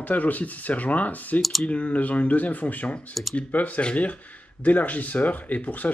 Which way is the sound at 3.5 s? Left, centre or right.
Left.